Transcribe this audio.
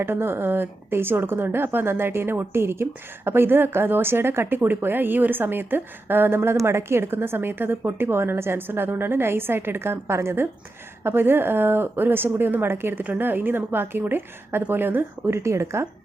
നന്നായിട്ടൊന്ന് തേച്ച് കൊടുക്കുന്നുണ്ട്. അപ്പോൾ നന്നായിട്ട് തന്നെ ഒട്ടിയിരിക്കും. അപ്പോൾ ഇത് ദോശയുടെ കട്ടി കൂടിപ്പോയാൽ ഈ ഒരു സമയത്ത് നമ്മളത് മടക്കി എടുക്കുന്ന സമയത്ത് അത് പൊട്ടി പോകാനുള്ള ചാൻസ് ഉണ്ട്. അതുകൊണ്ടാണ് നൈസായിട്ട് എടുക്കാൻ പറഞ്ഞത്. അപ്പോൾ ഇത് ഒരു വശം കൂടി ഒന്ന് മടക്കി എടുത്തിട്ടുണ്ട്. ഇനി നമുക്ക് ബാക്കിയും കൂടി അതുപോലെ ഒന്ന് ഉരുട്ടിയെടുക്കാം.